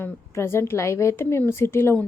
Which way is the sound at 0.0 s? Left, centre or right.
Left.